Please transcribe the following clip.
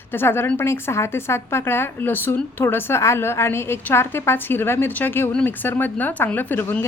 तर साधारणपणे एक 6 ते 7 पाकळ्या लसूण, थोडंसं आलं आणि एक 4 ते 5 हिरव्या मिरच्या घेऊन मिक्सरमधनं चांगलं फिरवून.